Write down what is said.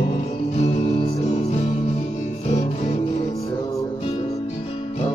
Me, so me, so me, so.